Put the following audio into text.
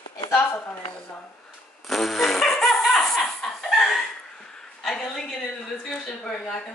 It's also from Amazon. I can link it in the description for you. I can.